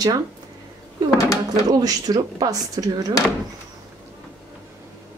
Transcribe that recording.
Yuvarlaklar oluşturup bastırıyorum.